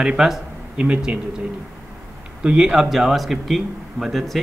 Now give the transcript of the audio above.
हमारे पास image change हो जाएगी। तो ये आप जावास्क्रिप्ट की मदद से।